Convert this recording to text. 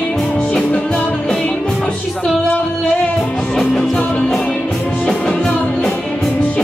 She's so lovely, oh she's so lovely, she's so lovely, she's so lovely.